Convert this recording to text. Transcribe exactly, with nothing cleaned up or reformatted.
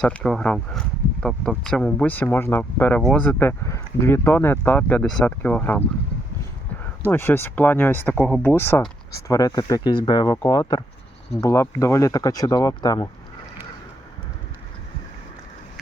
кілограмів. Тобто в цьому бусі можна перевозити дві тони та п'ятдесят кілограмів. Ну, щось в плані ось такого буса, створити б якийсь би евакуатор, була б доволі така чудова б тема.